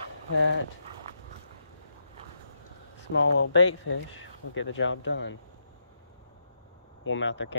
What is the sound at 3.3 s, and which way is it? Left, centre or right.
Speech, left.